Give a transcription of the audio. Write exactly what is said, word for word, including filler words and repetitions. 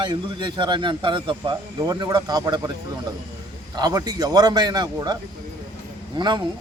ఎందుకు చేశారని అంటారే తప్ప ఎవరిని కూడా కాపాడే పరిస్థితి ఉండదు. కాబట్టి ఎవరమైనా కూడా మనము.